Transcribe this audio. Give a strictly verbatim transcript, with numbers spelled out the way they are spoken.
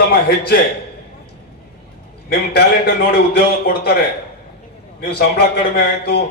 ಹೆಜ್ಜೆ. ನಿಮ್ ಟ್ಯಾಲೆಂಟ್ ನೋಡಿ ಉದ್ಯೋಗ ಕೊಡ್ತಾರೆ. ನೀವು ಸಂಬಳ ಕಡಿಮೆ ಆಯ್ತು.